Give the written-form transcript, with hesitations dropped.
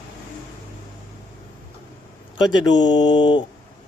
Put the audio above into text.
ก็จะดู